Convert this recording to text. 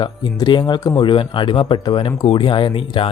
ഇന്ദ്രിയങ്ങൾക്ക് മുഴുവൻ അടിമപ്പെട്ടവനും കൂടിയായ നീ.